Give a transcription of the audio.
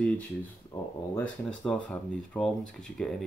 She's all this kind of stuff, having these problems. Could she get any